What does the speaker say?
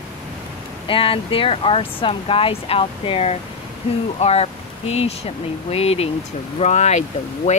And there are some guys out there who are patiently waiting to ride the wave.